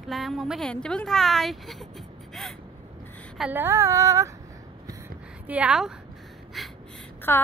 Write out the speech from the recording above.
แรงมองไม่เห็นจะเพิ่งถ่าย ฮัลโหล เดี๋ยว ขอ